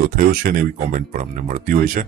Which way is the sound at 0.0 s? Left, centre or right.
Right.